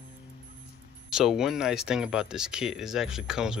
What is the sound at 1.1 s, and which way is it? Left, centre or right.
Speech, centre.